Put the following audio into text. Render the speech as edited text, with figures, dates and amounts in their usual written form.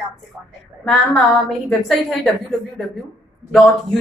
आपसे कांटेक्ट करें? मैम, मेरी वेबसाइट है www.